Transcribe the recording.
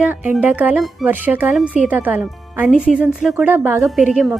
ఎండాకాలం, వర్షాకాలం, శీతాకాలం అన్ని సీజన్స్లో కూడా బాగా పెరిగే మొక్క.